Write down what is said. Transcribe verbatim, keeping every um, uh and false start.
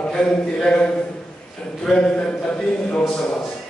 tenth, eleventh, and twelfth and thirteenth Lok Sabhas.